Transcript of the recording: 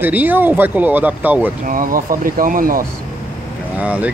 Ou vai adaptar outra? Não, eu vou fabricar uma nossa. Ah, legal.